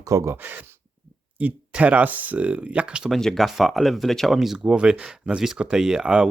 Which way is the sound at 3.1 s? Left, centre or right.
Centre.